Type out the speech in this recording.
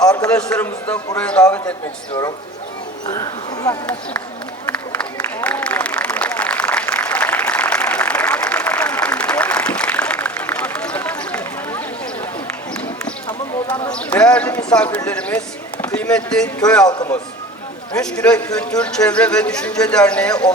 Arkadaşlarımızı da buraya davet etmek istiyorum. Değerli misafirlerimiz, kıymetli köy halkımız. Müşküle Kültür, Çevre ve Düşünce Derneği.